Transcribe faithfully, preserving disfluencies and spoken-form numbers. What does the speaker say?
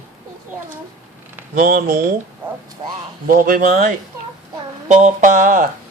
นอหนู บอใบไม้ ปอปลา